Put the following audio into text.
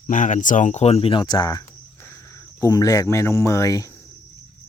มากันสองคนพี่น้องจ๋า กลุ่มแรกแม่น้องเมย